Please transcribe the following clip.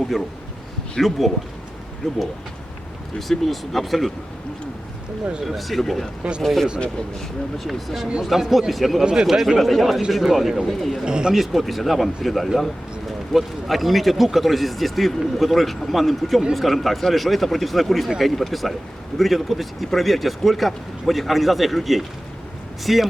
Уберу. Любого. Любого. І всі були судимі. Абсолютно. Любого. Кожного є своя проблема. Там подписи, одну секундочку, ребята, я вас не перебивал никого. Там есть подписи, да, вам передали, да? Вот отнимите дух, который здесь стоит, у которых обманным путем, ну скажем так, сказали, что это против Сына Кулисника, и они подписали. Уберите эту подпись и проверьте, сколько в этих организациях людей. 7.